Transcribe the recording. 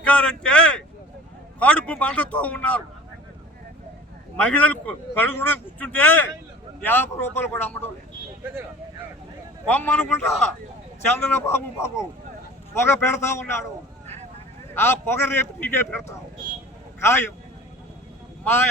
అంటే కడుపు మంటతో ఉన్నారు. మహిళలు కడుగు కూర్చుంటే 50 రూపాయలు కూడా అమ్మడం లేదు. పొమ్మనుకుంటా చంద్రబాబు బాబు పొగ పెడతా ఉన్నాడు. ఆ పొగ రేపు నీకే పెడతావు ఖాయం. మా.